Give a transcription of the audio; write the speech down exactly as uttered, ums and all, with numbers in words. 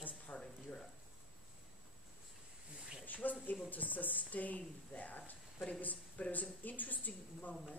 as part of Europe. Okay, she wasn't able to sustain that, but it was, but it was an interesting moment.